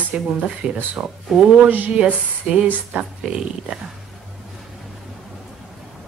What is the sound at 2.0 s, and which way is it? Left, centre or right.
Speech, right.